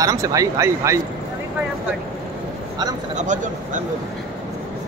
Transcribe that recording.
आराम से भाई भाई भाई, आराम से। आप हट जाओ मैम।